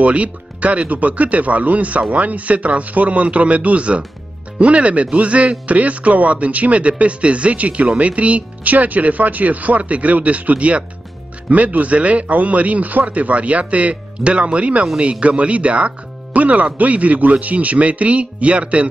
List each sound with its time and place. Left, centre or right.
0.0 s speech: right